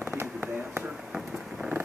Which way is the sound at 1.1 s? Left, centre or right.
Centre.